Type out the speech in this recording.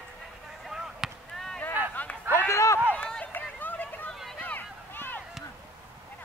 Hold it up!